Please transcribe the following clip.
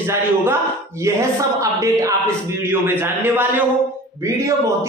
जारी होगा, यह सब अपडेट आप इस वीडियो में जानने वाले हो। वीडियो बहुत